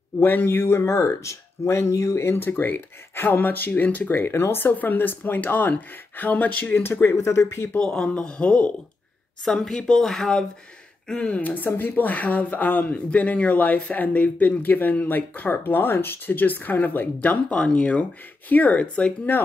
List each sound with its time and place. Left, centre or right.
0.2 s speech: left
4.2 s speech: left
7.8 s speech: centre